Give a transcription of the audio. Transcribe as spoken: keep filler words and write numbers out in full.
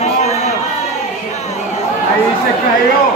Aí você caiu.